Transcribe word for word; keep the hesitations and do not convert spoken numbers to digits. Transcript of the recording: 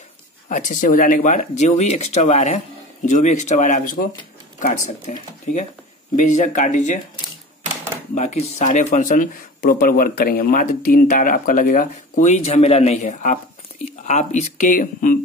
अच्छे से हो जाने के बाद जो भी एक्स्ट्रा वायर है, जो भी एक्स्ट्रा वायर आप इसको काट सकते हैं, ठीक है। बेझिझक काट दीजिए, बाकी सारे function proper work करेंगे। मात्र तीन तार आपका लगेगा, कोई झमेला नहीं है। आप आप इसके।